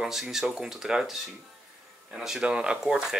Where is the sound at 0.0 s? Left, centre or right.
Centre.